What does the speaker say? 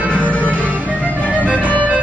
(no speech)